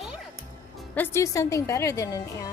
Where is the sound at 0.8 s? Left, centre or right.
Centre.